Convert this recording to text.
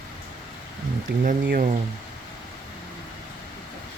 Tingnan niyo.